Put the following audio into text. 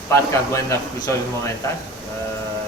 Wpadka w błędach w kluczowych momentach.